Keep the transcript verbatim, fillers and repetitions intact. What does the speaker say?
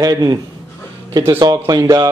Ahead and get this all cleaned up.